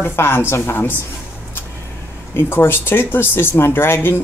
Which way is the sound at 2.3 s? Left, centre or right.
Left.